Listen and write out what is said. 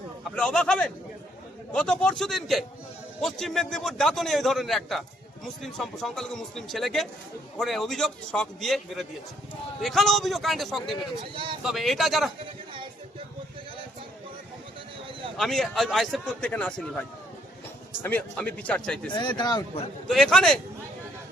আপনি অবাক হবেন, গত পরশু দিনকে পশ্চিম মেদিনীপুর দাঁতনে এই ধরনের একটা মুসলিম সংখ্যালঘু মুসলিম ছেলেকে ওখানে অভিযোগ শক দিয়ে মেরে দিয়েছে। এখানেও অভিযোগ কারেন্টের শক দিয়ে মেরেছে। তবে এটা যারা, আমি আইএসএফ করতে এখানে আসিনি ভাই, আমি বিচার চাইতেছি। তো এখানে।